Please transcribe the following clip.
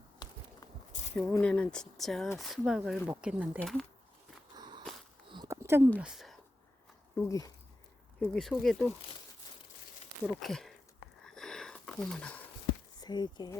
요번에는 진짜 수박을 먹겠는데요. 깜짝 놀랐어요. 여기 속에도 이렇게, 어머나, 3개.